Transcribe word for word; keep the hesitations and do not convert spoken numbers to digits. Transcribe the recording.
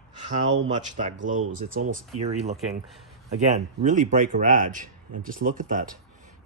How much that glows. It's almost eerie looking. Again, really bright garage. And just look at that.